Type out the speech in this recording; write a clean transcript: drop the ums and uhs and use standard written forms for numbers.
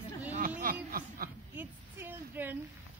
Leaves its children.